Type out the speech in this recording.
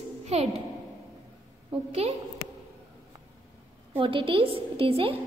Head. Okay. What it is? It is a